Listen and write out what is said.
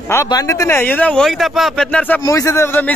ಬಂದಿತ್ತನೆ ಇದ ಹೋಗಿತಪ್ಪ పెద్ద నర్సప్ మూసీ.